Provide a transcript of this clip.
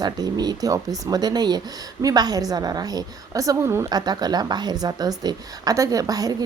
मी इथे ऑफिसमध्ये नाही आहे, मी बाहेर जाणार आहे, असं म्हणून आता कला बाहेर जात असते. आता बाहेर.